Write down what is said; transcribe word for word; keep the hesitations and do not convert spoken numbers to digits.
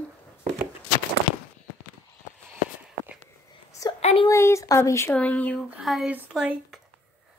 So anyways, I'll be showing you guys like